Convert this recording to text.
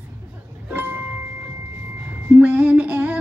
When